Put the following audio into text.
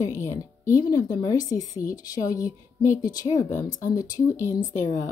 End, even of the mercy seat, shall ye make the cherubims on the two ends thereof.